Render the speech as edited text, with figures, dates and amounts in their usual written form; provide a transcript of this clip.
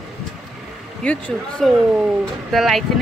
YouTube. So the lighting.